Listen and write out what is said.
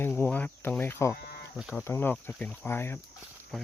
งัวครับ ตังในคอก แล้วก็ตังนอกจะเป๋นควายครับ ปล่อย